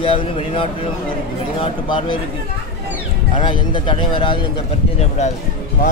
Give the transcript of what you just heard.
இந்தியாவிலும் வெளிநாட்டிலும் இருக்குது, வெளிநாட்டு பார்வை இருக்குது. ஆனால் எந்த தடையும் வராது, எந்த பிரச்சனையும் ஏற்படாது.